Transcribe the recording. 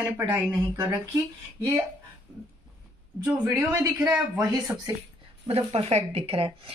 मैंने पढ़ाई नहीं कर रखी, ये जो वीडियो में दिख रहा है वही सबसे मतलब परफेक्ट दिख रहा है।